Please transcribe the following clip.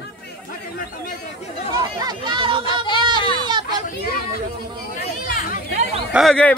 Ok.